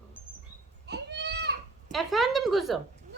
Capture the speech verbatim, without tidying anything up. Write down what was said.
Efendim kuzum.